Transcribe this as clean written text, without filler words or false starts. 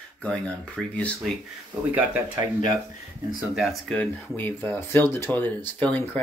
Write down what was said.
going on previously, but we got that tightened up, and so that's good. We've filled the toilet. It's filling correctly.